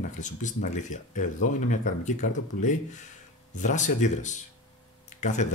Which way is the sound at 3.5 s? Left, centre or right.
Left.